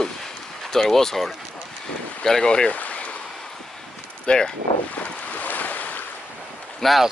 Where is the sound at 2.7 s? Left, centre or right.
Left.